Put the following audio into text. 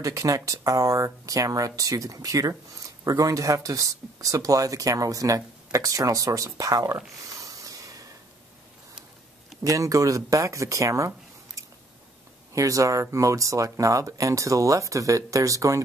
To connect our camera to the computer, we're going to have to supply the camera with an external source of power. Again, go to the back of the camera. Here's our mode select knob, and to the left of it there's going to